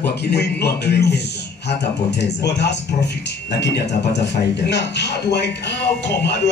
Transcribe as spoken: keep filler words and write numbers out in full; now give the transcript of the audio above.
Kwa kile Mungu Will not amewekeza hatapoteza, but has profit. Lakini atapata faida. Now, how do I how come how do